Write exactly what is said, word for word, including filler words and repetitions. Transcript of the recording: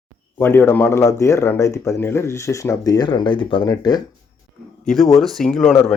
வண்டியோட model of the year ரெண்டாயிரத்தி பதினேழு, registration of the year ரெண்டாயிரத்தி பதினெட்டு. இது ஒரு சிங்கிள் ஓனர் வண்டி.